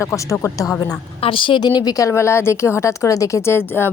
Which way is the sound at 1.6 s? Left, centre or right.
Left.